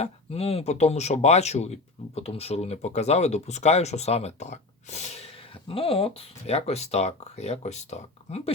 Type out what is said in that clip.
Ну, по тому, що бачу, і по тому, що руни показали, допускаю, що саме так. Ну от, якось так, якось так. Ну,